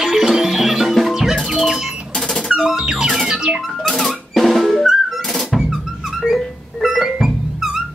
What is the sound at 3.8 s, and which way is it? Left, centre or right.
Drum, centre.